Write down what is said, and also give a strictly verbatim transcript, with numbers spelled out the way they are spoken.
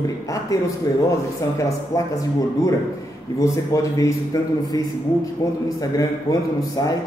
Aterosclerose, que são aquelas placas de gordura, e você pode ver isso tanto no Facebook, quanto no Instagram, quanto no site.